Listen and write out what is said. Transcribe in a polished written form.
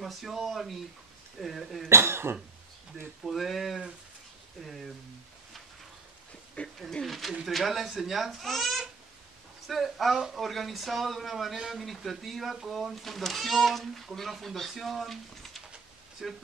Formación y de poder entregar la enseñanza, se ha organizado de una manera administrativa con una fundación, ¿cierto?